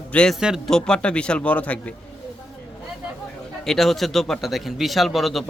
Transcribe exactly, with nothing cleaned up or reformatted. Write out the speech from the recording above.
ড্রেসের দোপাট্টা বিশাল বড় থাকবে। এটা হচ্ছে দোপাট্টা, দেখেন বিশাল বড় দোপাট্টা।